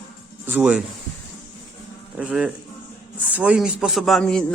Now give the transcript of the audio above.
zły. Także swoimi sposobami.